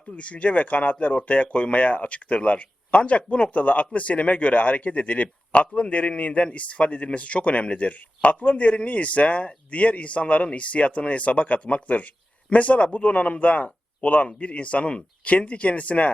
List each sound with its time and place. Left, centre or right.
0.2 s speech: left